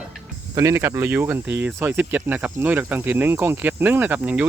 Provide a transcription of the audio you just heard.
ตอนนี้นะครับเราอยู่กันที่ซอย17นะครับหน่วยเลือกตั้งที่1ของเขต1นะครับยังอยู่